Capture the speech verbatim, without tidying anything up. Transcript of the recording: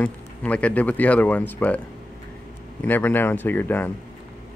Like I did with the other ones, but you never know until you're done.